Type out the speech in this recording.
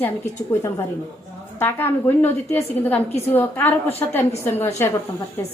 আমি কিছু কইতাম পারি না। টাকা আমি গণ্য দিতে আছি, কিন্তু আমি কিছু কারোর সাথে আমি কিছু শেয়ার করতাম পারতেছি।